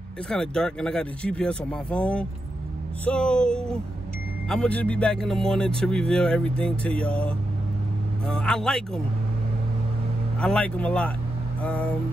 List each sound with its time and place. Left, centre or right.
0.3 s speech: centre
10.4 s speech: centre